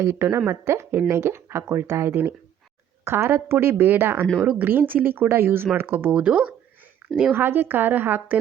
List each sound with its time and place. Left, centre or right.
0.0 s speech: right; by 6.5 s centre
7.0 s a sound: right
7.3 s speech: right